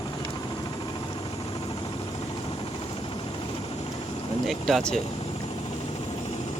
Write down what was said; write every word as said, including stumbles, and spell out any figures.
অনেকটা আছে।